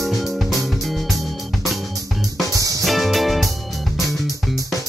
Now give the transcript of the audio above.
(no speech)